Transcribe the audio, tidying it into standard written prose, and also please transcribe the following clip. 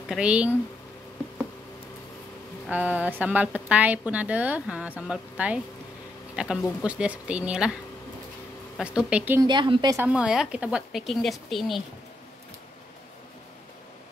Kering. Sambal petai pun ada. Sambal petai. Kita akan bungkus dia seperti inilah. Lepas tu packing dia hampir sama ya. Kita buat packing dia seperti ini.